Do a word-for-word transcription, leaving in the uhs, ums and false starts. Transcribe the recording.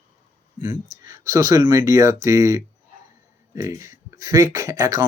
Social মিডিয়াতে fake account.